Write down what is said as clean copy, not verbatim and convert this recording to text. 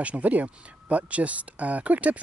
Professional video, but just a quick tip.